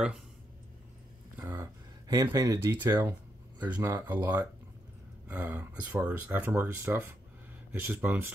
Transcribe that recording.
Hand-painted detail. There's not a lot as far as aftermarket stuff. It's just bone.